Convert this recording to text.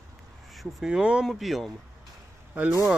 شوف يوم بيوم ألوان.